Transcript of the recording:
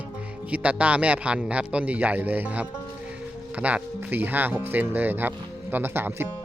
คิตาต้าแม่พันธุ์นะครับ ต้นใหญ่ๆเลยนะครับ ขนาด 4 5 6 เซนเลยนะครับต้นละ30